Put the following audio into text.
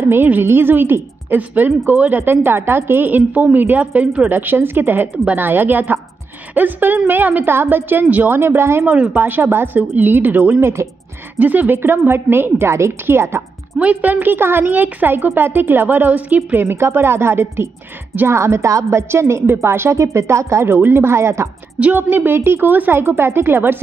में रिलीज हुई थी। इस फिल्म को रतन टाटा के info media film productions के तहत बनाया गया था। इस फिल्म में अमिताभ बच्चन, जॉन अब्राहम और बिपाशा बासु लीड रोल में थे, जिसे विक्रम भट्ट ने डायरेक्ट किया था। वहीं फिल्म की कहानी एक साइकोपैथिक लवर और उसकी प्रेमिका पर आधारित थी, जहां अमिताभ बच्चन ने बिपाशा के पिता का रोल निभाया था, जो अपनी बेटी को साइकोपैथिक लवर से